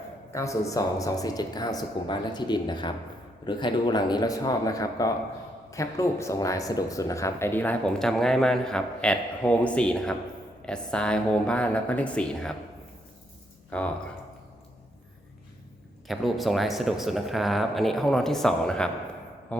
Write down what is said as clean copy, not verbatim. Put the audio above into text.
902 2479 สุขุมบ้านและที่ดินนะครับ หรือใครดูหลังนี้แล้วชอบนะครับ ก็แคปรูปส่งไลน์สะดวกสุดนะครับ ID ไลน์ผมจำง่ายมากนะครับ @home4 นะครับ @home บ้านแล้วก็เลข4นะครับ ก็ แคปรูปส่งไลน์สะดวกสุดนะครับ อันนี้ห้องนอนที่ 2 นะครับ ห้อง